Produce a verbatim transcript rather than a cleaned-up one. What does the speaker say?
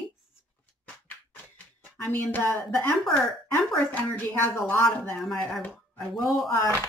I mean, the, the Emperor, Empress energy has a lot of them. I, I, I will uh,